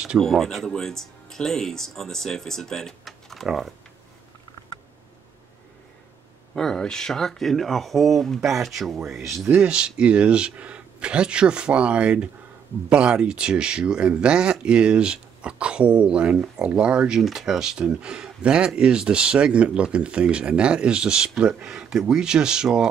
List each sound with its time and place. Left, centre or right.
0.2 s speech: centre
6.5 s speech: centre
9.6 s speech: centre
17.2 s speech: centre